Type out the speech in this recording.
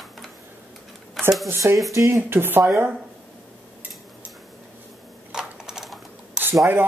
Set the safety to fire. Slide